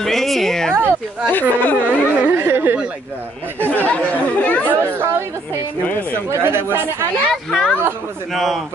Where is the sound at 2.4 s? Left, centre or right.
Right.